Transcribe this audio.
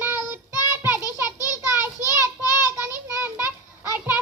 उत्तर प्रदेशातील काशी येथे 19 नोव्हेंबर.